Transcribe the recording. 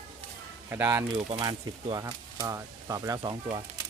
กระดานอยู่ประมาณ 10 ตัวครับ ก็ต่อไปแล้ว 2 ตัว